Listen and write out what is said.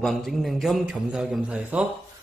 모방 찍는 겸 겸사겸사해서.